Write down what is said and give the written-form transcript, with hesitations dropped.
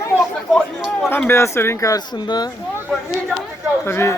Tam Beyaz Saray'ın karşısında tabii.